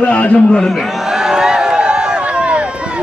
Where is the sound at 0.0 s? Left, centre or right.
Left.